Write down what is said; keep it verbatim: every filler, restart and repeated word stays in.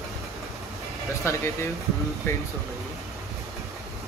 ప్రస్తుతానికైతే full trains ఉన్నాయి.